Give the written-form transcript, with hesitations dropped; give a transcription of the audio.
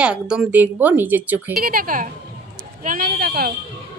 একদম দেখবো নিজের চোখে। দিকে তাকা, রান্নাতে তাকাও।